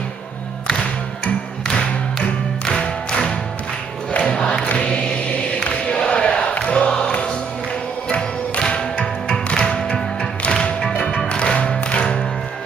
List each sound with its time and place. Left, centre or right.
1.7 s music: left
4.7 s chant: left
5.6 s a sound: left
6.8 s music: left
10.9 s music: left
11.1 s music: left